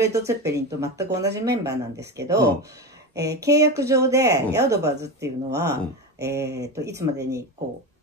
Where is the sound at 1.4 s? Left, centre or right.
Centre.